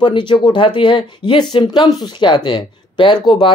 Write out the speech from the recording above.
नीचे को उठाती है। ये सिम्टम्स उसके आते हैं। पैर को बार।